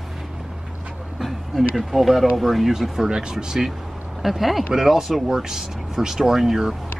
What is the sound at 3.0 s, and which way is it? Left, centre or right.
Speech, centre.